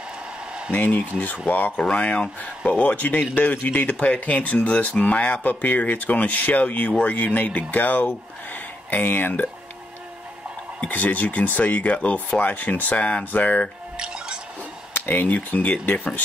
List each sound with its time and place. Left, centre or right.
0.7 s speech: left
1.8 s speech: left
10.9 s speech: left
13.9 s drip: centre
15.0 s speech: left